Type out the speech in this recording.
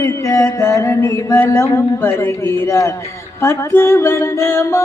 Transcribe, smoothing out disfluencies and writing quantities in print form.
தரணி வலம் வருகிறார். 10 வண்ண.